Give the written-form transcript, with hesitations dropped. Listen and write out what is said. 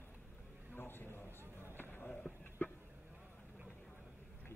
Non, c'est une erreur.